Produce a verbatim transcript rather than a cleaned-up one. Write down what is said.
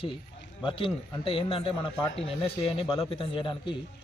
Working అంటే ఏంటంటే మన పార్టీని ఎన్ఎస్యూఐని బలోపేతం చేయడానికి.